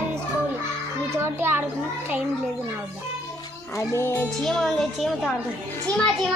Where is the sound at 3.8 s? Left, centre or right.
Left.